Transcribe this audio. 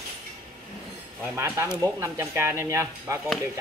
Rồi mã 81 500k anh em nha. Ba con đều.